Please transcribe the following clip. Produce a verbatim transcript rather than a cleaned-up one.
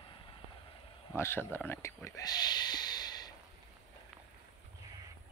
অসাধারণ একটি পরিবেশ।